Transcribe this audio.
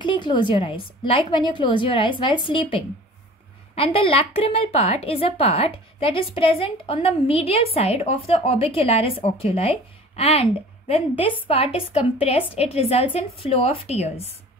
Close your eyes, like when you close your eyes while sleeping. And the lacrimal part is a part that is present on the medial side of the orbicularis oculi, and when this part is compressed, it results in flow of tears.